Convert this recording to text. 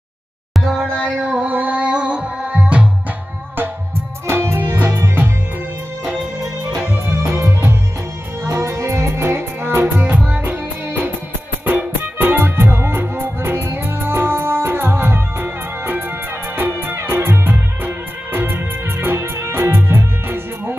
ગવડાયો. આવજે આવજે મારી હું જોગણીયા. જગદીશ.